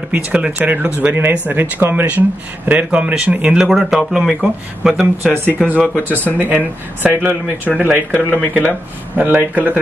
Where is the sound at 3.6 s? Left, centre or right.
Centre.